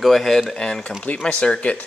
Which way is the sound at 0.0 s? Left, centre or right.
Centre.